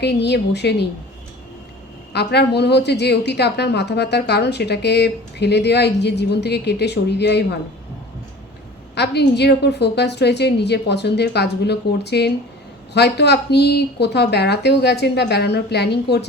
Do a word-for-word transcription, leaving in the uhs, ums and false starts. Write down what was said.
নিয়ে বসে নেই। আপনার মনে হচ্ছে যে অতীত আপনার মাথা ব্যথার কারণ, সেটাকে ফেলে দেওয়াই, নিজের জীবন থেকে কেটে সরিয়ে দেওয়াই ভালো। আপনি নিজের ওপর ফোকাসড হয়েছেন, নিজের পছন্দের কাজগুলো করছেন। হয়তো আপনি কোথাও বেড়াতেও গেছেন বা বেড়ানোর প্ল্যানিং করছেন।